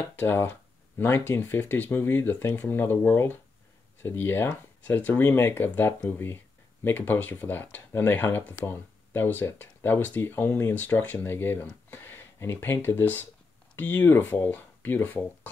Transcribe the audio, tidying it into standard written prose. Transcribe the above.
That 1950s movie, The Thing from Another World? He said, yeah. He said, it's a remake of that movie. Make a poster for that. Then they hung up the phone. That was it. That was the only instruction they gave him. And he painted this beautiful, beautiful